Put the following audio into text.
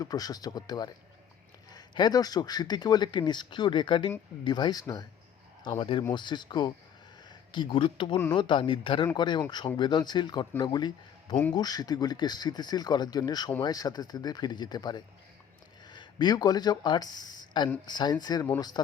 প্রশস্ত করতে পারে। হ্যাঁ দর্শক, স্মৃতি কেবল একটি নিষ্ক্রিয় রেকর্ডিং ডিভাইস নয়। আমাদের মস্তিষ্ক কি গুরুত্বপূর্ণ তা নির্ধারণ করে এবং সংবেদনশীল ঘটনাগুলি ভঙ্গুর স্মৃতিগুলিকে স্থিতিশীল করার জন্য সময়ের সাথে সাথে ফিরে যেতে পারে। BU College of Arts and সায়েন্সের মনস্তাত্ত্বিক।